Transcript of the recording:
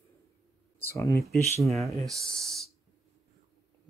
So mi page niya is.